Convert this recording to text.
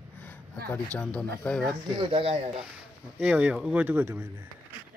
あかりちゃんと仲良やって。ええよええよ、動いてくれてもいいね。